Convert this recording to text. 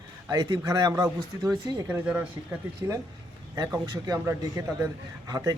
এতিমখানায় আমরা উপস্থিত হয়েছি। এখানে যারা শিক্ষার্থী ছিলেন এক অংশকে আমরা ডেকে তাদের হাতে।